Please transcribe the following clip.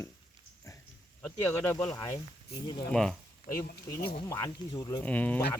เอาเตี้ยก็ได้บ่หลายปีที่แล้ว บ่ ปีนี้ผมหมานที่สุดเลย อืม หมาน